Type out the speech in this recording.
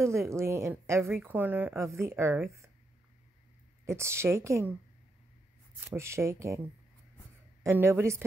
Absolutely in every corner of the earth. It's shaking. We're shaking. And nobody's